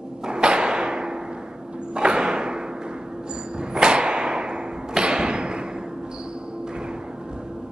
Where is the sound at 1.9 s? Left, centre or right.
Right.